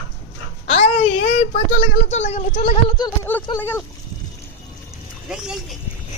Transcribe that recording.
এই এই চলে গেল, চলে গেল, চলে গেল, চলে গেল, চলে গেল। এই, এই, এই।